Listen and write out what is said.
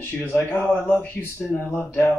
She was like, oh, I love Houston, I love Dallas.